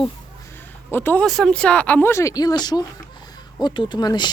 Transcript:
Отого самця, а може, і лишу отут у мене ще.